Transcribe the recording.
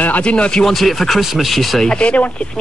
I didn't know if you wanted it for Christmas, you see. I did. I wanted it for